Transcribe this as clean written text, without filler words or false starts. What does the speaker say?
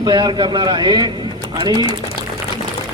तयार करणार आहे आणि.